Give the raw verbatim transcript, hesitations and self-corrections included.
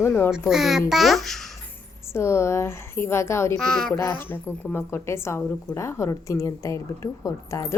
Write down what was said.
ನೋಡ್ಬೋದು ನೀವು. ಸೊ ಇವಾಗ ಅವರಿಬ್ಬರಿಗೂ ಕೂಡ ಅರ್ಶಿನ ಕುಂಕುಮ ಕೊಟ್ಟೆ. ಸೊ ಅವರು ಕೂಡ ಹೊರಡ್ತೀನಿ ಅಂತ ಹೇಳ್ಬಿಟ್ಟು ಹೊರಡ್ತಾ ಇದ್ರು.